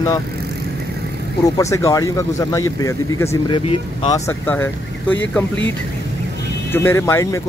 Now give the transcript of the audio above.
और ऊपर से गाड़ियों का गुजरना, ये बेअदबी के ज़िम्मे भी आ सकता है। तो ये कंप्लीट जो मेरे माइंड में।